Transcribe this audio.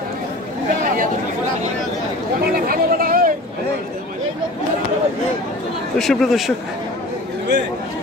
তো সুপ্রিয় দর্শক।